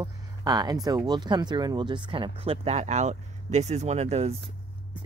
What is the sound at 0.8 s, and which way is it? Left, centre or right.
Speech, centre.